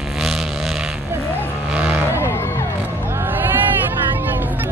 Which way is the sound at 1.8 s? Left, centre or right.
Right.